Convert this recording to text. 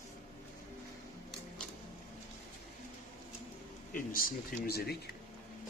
Elmisini temizledik.